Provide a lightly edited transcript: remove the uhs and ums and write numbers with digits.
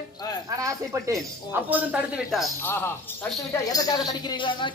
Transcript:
நான் ஆசைப்பட்டேன். அப்போதும் தடுத்து விட்டார். தடுத்து விட்டார். எதற்காக தடுக்கிறீர்கள்?